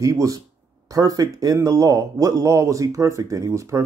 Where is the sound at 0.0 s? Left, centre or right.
Right.